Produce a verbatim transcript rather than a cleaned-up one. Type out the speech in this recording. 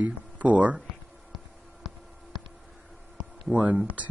four, one, two.